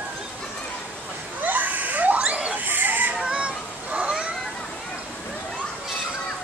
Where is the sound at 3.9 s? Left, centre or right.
Right.